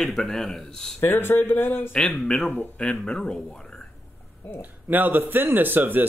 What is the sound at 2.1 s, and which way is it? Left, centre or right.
Speech, centre.